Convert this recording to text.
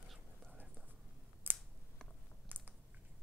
That's about it.